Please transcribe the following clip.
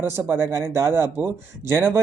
భరోసా పథకాన్ని దాదాపు జనవరి.